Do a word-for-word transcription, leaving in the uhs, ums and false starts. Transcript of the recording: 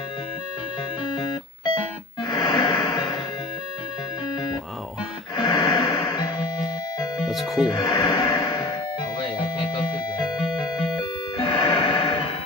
Wow. That's cool. Oh wait, I can't go through there.